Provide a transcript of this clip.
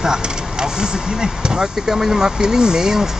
Tá, alcança aqui, né? Nós ficamos numa fila imensa.